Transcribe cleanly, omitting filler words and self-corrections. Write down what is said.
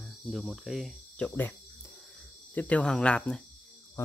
Được một cái chậu đẹp. Tiếp theo hoàng lạp này.